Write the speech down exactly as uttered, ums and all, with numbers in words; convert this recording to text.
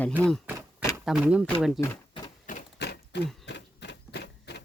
ดแห้ง ตำบักย่อมสู่กันกิน